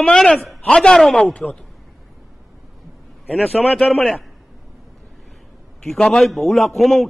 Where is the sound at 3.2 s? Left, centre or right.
Centre.